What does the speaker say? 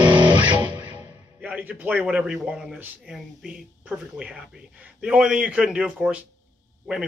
Yeah, you could play whatever you want on this and be perfectly happy. The only thing you couldn't do, of course, whammy.